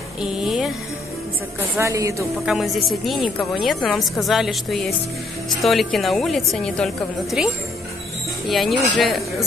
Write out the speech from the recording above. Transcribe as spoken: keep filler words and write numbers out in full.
И заказали еду. Пока мы здесь одни, никого нет, но нам сказали, что есть столики на улице, не только внутри. И они уже.